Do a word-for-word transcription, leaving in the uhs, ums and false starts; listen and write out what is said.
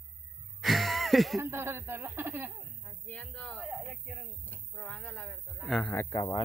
Haciendo, probando la verdolaga. Ajá, cabal.